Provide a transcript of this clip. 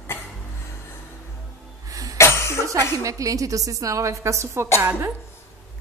Vou deixar aqui minha cliente tossir, senão ela vai ficar sufocada.